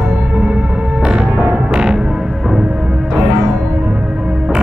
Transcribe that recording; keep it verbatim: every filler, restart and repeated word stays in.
(no speech)